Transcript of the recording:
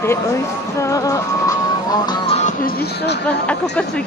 で、美味しそう。富士そば。あ、ここす。